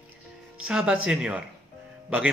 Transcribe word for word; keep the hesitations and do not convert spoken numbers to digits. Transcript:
Sahabat senior, bagaimana